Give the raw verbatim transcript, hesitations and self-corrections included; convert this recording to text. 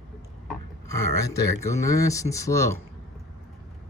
All right, right there. Go nice and slow.